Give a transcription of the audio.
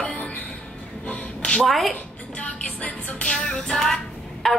Why?